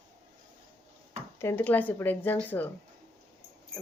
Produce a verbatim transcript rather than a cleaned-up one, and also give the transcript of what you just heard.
Tenth class ఇప్పుడు exams.